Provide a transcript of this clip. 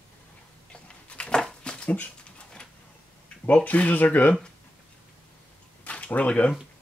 Oops. Both cheeses are good. Really good.